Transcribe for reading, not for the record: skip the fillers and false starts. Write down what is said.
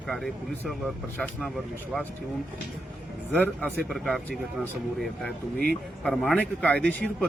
प्रकारे पोलिसावर, प्रशासनावर विश्वास ठेवून जर असे प्रकारची घटना समोर येत आहे, तुम्ही प्रमाणिक कायदेशीर.